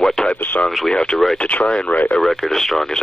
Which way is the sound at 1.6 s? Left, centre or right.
Left.